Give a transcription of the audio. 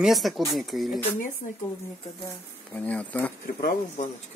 Местная клубника или? Это местная клубника, да. Понятно. Приправу в баночке.